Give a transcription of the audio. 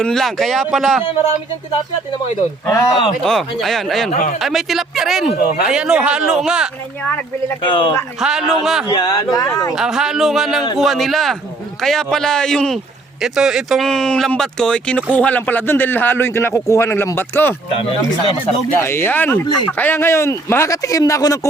Yun lang. Kaya pala. Marami dyan tilapia, tinan mo, idol. Oh, ayan, ayan. Ay, may tilapia rin. Ayan oh, halo nga. Tingnan nyo, nagbili lang kayo. Halo nga. Ang halo nga ng kuha nila. Kaya pala yung itong lambat ko, eh, kinukuha lang pala doon dahil halo yung kinakukuha ng lambat ko. Ayan. Kaya ngayon, makakatikim na ako ng